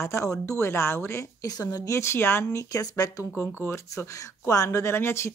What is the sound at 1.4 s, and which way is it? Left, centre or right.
Speech, left.